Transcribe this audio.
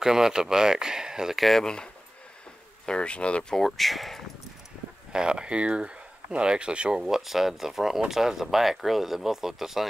Come out the back of the cabin. There's another porch out here. I'm not actually sure what side's the front, what side's the back, really. They both look the same.